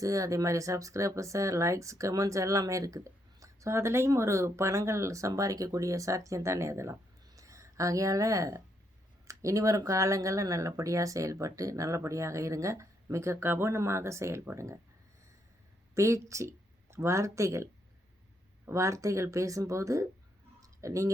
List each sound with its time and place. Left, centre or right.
0.0 s speech: centre
16.0 s speech: centre
20.6 s clicking: centre